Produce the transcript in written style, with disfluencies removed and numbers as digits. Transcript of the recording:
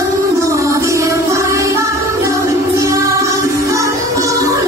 Mùa Việt quay bắc đông nhà.